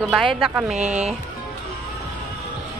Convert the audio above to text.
Bayad na kami.